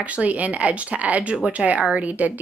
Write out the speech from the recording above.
Actually in Edge to Edge, which I already did.